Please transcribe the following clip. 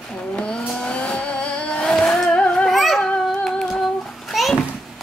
Oh.